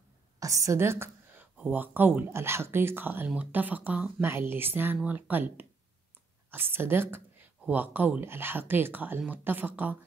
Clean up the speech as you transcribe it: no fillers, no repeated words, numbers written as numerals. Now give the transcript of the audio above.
الصدق هو قول الحقيقة المتفقة مع اللسان والقلب. الصدق هو قول الحقيقة المتفقة.